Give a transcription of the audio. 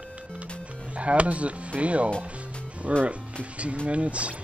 How does it feel? We're at 15 minutes.